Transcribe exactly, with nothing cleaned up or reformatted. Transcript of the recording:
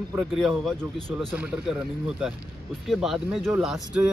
प्रक्रिया होगा जो कि सोलह सौ मीटर का रनिंग होता है। उसके बाद में जो लास्ट।